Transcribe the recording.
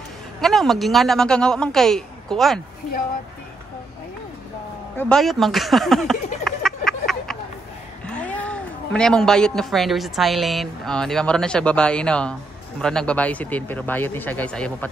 Nganong magingana man ka nga wa man kay kuan. Yati ko. Ayaw ba? Bayot man ka. Ayaw ba? Muna mong bayot nga friend sa Thailand. Oh, di ba mura na siya babae, no? Mura nagbabae si Tin pero bayot ni siya, guys. Ayaw mo.